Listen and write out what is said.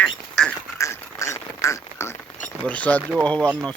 વરસાદ જો હવાનો.